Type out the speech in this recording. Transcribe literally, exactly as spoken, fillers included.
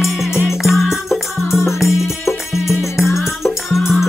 शाम सोने राम।